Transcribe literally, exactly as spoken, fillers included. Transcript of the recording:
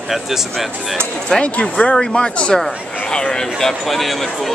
At this event today. Thank you very much, sir. All right, we got plenty in the cooler.